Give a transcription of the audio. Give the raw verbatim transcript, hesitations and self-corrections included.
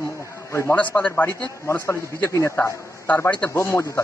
ওই মনোজ পালের বাড়িতে, মনোজ পালের বিজেপি নেতা, তার বাড়িতে বোম মজুত।